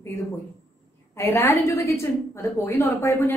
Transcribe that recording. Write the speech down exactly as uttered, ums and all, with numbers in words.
ഇത് പോയി. I ran into the kitchen. അത് പോയി എന്ന് ഉറപ്പായപ്പോൾ ഞാൻ.